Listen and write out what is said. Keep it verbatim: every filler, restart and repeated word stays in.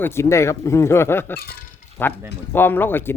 ก็กินได้ครับ ผัด ได้หมด ออมเราก็กิน